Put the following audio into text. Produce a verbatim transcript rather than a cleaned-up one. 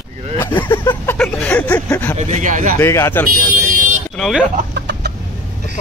देख आ चल। कितना हो गया?